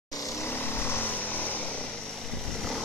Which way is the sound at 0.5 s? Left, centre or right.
Left.